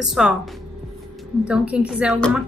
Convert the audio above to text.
Pessoal. Então, quem quiser alguma